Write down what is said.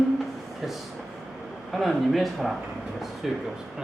테스. 하나님의 사랑. 테스. 수입.